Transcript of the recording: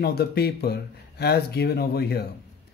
Of the paper as given over here.